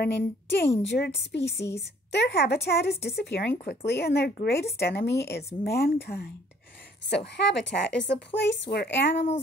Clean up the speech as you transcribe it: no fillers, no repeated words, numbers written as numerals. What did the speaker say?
An endangered species. Their habitat is disappearing quickly, and their greatest enemy is mankind. So habitat is a place where animals